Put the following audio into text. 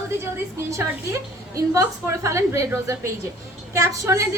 জলদি জলদি স্ক্রিনশট দিয়ে ইনবক্স করে ফেলেন রেড রোজের পেজে। ক্যাপশনে।